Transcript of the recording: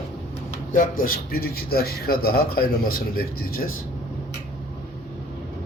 Yaklaşık 1-2 dakika daha kaynamasını bekleyeceğiz.